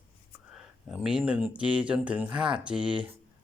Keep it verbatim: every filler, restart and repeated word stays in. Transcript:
มี หนึ่งจี จนถึง ห้าจี